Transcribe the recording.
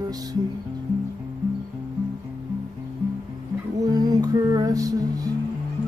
The sea. The wind caresses.